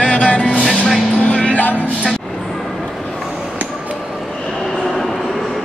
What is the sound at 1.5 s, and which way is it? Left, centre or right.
Music, left.